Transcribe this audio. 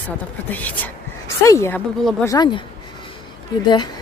Сада продається. Все є, аби було бажання. І де.